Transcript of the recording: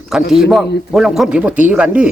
คันตีบ่ ผู้ลางคนสิบ่ตีกันดิ